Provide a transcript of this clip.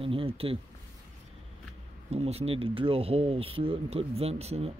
In here too. Almost need to drill holes through it and put vents in it.